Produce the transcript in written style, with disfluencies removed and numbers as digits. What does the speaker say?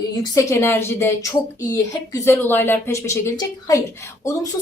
Yüksek enerjide, çok iyi, hep güzel olaylar peş peşe gelecek. Hayır. Olumsuz.